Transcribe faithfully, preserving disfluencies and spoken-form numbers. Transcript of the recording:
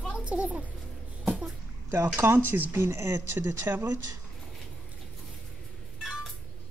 The account is being added to the tablet.